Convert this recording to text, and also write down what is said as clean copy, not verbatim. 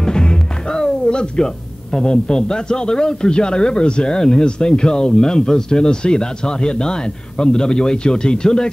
Oh, let's go. Bum, bum, bum. That's all there wrote for Johnny Rivers here and his thing called Memphis, Tennessee. That's Hot Hit 9 from the WHOT Tundex.